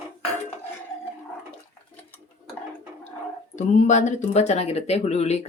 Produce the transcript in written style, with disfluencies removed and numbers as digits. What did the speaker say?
ತುಂಬ ಅಂದರೆ ತುಂಬ ಚೆನ್ನಾಗಿರುತ್ತೆ. ಹುಳಿ ಹುಳಿ.